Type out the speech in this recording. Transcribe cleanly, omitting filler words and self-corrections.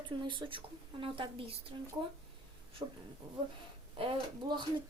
Цю мисочку, вона отак бістренько, щоб блох не.